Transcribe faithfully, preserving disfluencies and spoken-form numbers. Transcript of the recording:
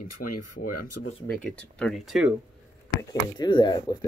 twenty-four. I'm supposed to make it to thirty-two. I can't do that with